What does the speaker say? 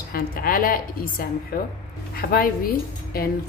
Subxaana watacaala ii saamaxo, xabaayibi.